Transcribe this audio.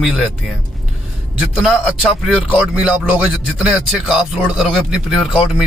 मील रहती हैं। जितना अच्छा pre workout meal आप लोगे, जितने अच्छे कार्ब्स लोड करोगे अपनी pre workout meal.